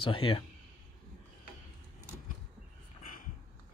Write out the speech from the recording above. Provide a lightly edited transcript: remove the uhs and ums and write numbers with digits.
So here.